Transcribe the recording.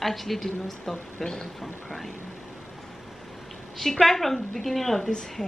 Actually did not stop Bella from crying. She cried from the beginning of this hair.